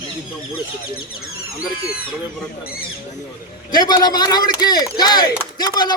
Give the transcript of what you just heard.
ముగిద్దాం మూడో షెడ్యూల్. అందరికీ హృదయపూర్వక ధన్యవాదాలు. జై బోలో మానవుడికి జై, జై బోలో.